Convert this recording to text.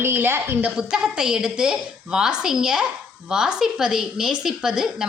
இந்த புத்தகத்தை எடுத்து வாசிங்க. வாசிப்பதை நேசிப்பது.